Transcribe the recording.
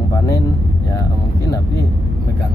Panen ya mungkin Abi megang.